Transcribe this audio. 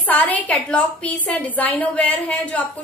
सारे catalogue piece हैं, designer wear हैं जो आपको।